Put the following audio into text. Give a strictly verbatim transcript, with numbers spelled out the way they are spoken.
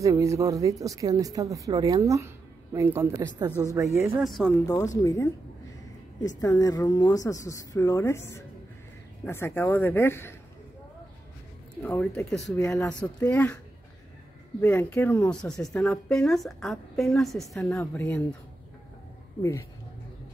De mis gorditos que han estado floreando, me encontré estas dos bellezas, son dos, miren. Están hermosas sus flores. Las acabo de ver ahorita que subí a la azotea. Vean qué hermosas están, apenas, apenas están abriendo. Miren.